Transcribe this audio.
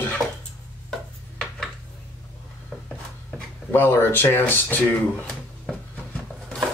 Weller a chance to